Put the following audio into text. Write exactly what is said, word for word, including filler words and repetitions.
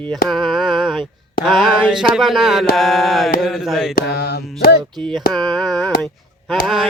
High high Shabana লায়র যাইতাম সখী high high.